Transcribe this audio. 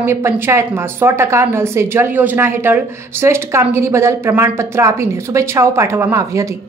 પંચાયતમાં 100% નલ સે જલ યોજના હેઠળ શ્રેષ્ઠ કામગીરી બદલ પ્રમાણપત્ર આપીને શુભેચ્છાઓ પાઠવવામાં આવી હતી.